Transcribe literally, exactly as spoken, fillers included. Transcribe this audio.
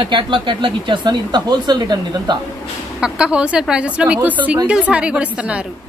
Catalogue catalogue ఇచ్చేస్తాను. ఇంత wholesale rate అండి ఇదంతా. పక్కా హోల్సేల్ ప్రైజెస్ లో మీకు సింగిల్ సారీ కూడా ఇస్తున్నారు.